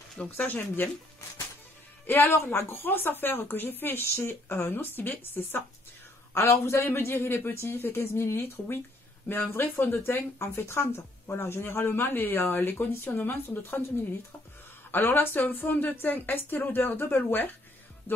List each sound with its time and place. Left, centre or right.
0.4 s speech: left
2.0 s speech: left
6.6 s speech: left
14.9 s speech: left